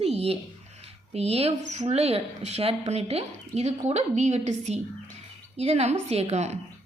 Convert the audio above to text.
ஏ. இப்போ ஏ ஃபுல்லாக ஷேர் பண்ணிவிட்டு இது கூட பி வெட்டு சி, இதை நம்ம சேர்க்கணும்.